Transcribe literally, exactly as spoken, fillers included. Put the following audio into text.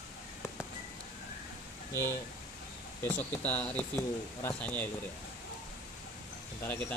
Ini besok kita review rasanya ya lur ya. Sementara kita.